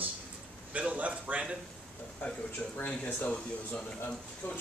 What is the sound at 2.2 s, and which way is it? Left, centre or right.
Speech, left.